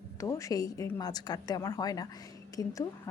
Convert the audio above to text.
তো সেই মাছ কাটতে আমার হয় না, কিন্তু।